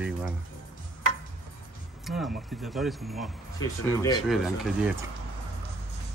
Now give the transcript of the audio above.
Guarda. Ah, ammortizzatori sono nuovi. Sì, si vede anche dietro.